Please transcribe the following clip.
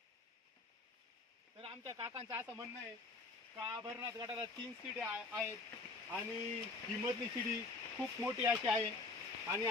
तर आमच्या काकांचं असं म्हणणं आहे का भैरवनाथ गडाला तीन शिडी आहेत आणि ही मधली शिडी खूप मोठी अशी आहे आणि.